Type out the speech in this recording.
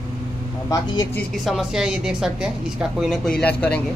बाकी एक चीज़ की समस्या है, ये देख सकते हैं, इसका कोई ना कोई इलाज करेंगे।